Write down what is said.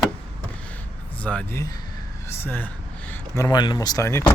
Ззаді все в нормальному стані.